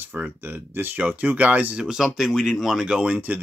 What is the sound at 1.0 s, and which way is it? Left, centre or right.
Speech, right.